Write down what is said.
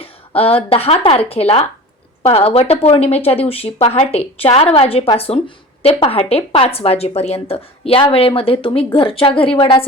10 तारखेला वटपौर्णिमेच्या दिवशी पहाटे 4 वाजेपासून ते पहाटे 5 वाजेपर्यंत या वेळेमध्ये तुम्ही घरच्या घरी वडाचं